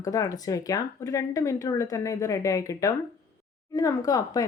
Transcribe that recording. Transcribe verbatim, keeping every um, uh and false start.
നമുക്കത് അടച്ച് വെക്കാം. ഒരു രണ്ട് മിനിറ്റിനുള്ളിൽ തന്നെ ഇത് റെഡിയായി കിട്ടും. ഇനി നമുക്ക് അപ്പം.